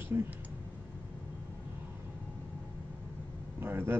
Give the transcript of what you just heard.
All right, that